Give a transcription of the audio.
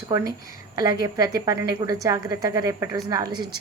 అలాగే ప్రతి పనిని కూడా జాగ్రత్తగా రేపటి రోజున ఆలోచించు.